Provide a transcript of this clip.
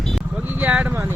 પગી ગયા આડમાં.